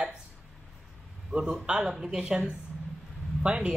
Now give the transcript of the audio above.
Apps, go to all applications, find here.